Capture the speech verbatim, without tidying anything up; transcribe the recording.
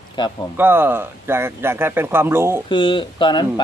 ครับผม ก็อยากอยากให้เป็นความรู้ คือตอนนั้น